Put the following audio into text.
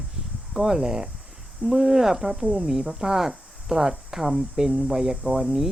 ก็แล เมื่อพระผู้มีพระภาคตรัสคำเป็นไวยากรณ์นี้